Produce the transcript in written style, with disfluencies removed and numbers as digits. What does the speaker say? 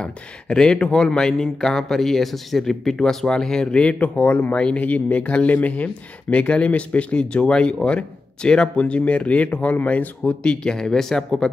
Rate hall mining कहाँ पर, ये एसएससी से रिपीट हुआ सवाल है। Rate hall mine है ये मेघालय में है। मेघालय में स्पेशली जोवाई और चेरापूंजी में rate hall mines होती क्या है। वैसे आपको पता